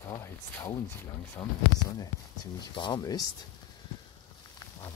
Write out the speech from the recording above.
Ja, jetzt tauen sie langsam, weil die Sonne ziemlich warm ist. Aber